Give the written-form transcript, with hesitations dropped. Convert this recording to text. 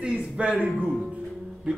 Is very good.